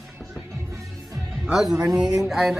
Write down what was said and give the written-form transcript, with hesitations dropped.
Also, wenn ihr irgendeinen